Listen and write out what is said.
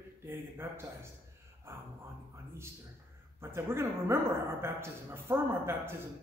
day to get baptized on Easter. But that we're going to remember our baptism, affirm our baptism.